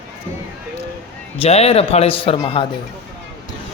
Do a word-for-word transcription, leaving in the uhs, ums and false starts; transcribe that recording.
Jay Rafaleshwar Mahadev.